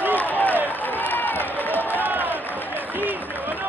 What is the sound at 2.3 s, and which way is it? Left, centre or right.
Crowd, left.